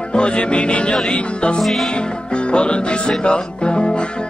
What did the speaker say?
Oye, mi niña linda, sí, por ti se canta.